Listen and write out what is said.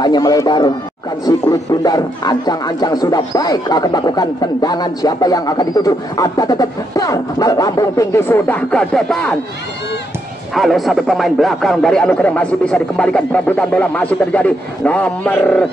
Hanya melebar kan si kulit bundar, ancang-ancang sudah baik akan melakukan tendangan. Siapa yang akan dituju? Dar melambung tinggi sudah ke depan. Halo, satu pemain belakang dari Anugerah masih bisa dikembalikan. Perebutan bola masih terjadi. Nomor